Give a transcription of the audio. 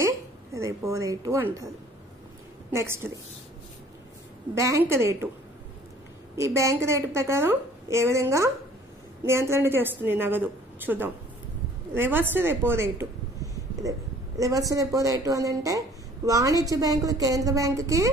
Repo rate అంటారు. నెక్స్ట్ది bank rate. ఈ bank rate ప్రకారం ఏ విధంగా నియంత్రణ చేస్తుంది నగదు చూద్దాం. Reverse repo rate. Reverse repo rate అని అంటే వాణిజ్య బ్యాంకులు కేంద్ర బ్యాంకుకి.